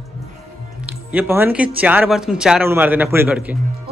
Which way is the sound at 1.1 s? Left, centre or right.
Centre.